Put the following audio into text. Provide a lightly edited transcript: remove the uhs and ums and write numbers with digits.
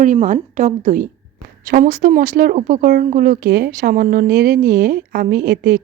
পরিমাণ টক দই। সমস্ত মশলার উপকরণগুলোকে সামান্য নেড়ে নিয়ে আমি এতে